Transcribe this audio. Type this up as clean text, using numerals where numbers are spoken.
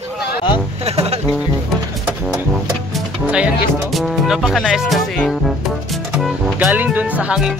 Ayan guys, no? Napaka-nice kasi galing dun sa hanging